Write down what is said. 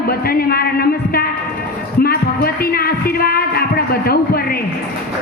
બધાને મારા નમસ્કાર. મા ભગવતીના આશીર્વાદ આપણા બધા ઉપર રહે.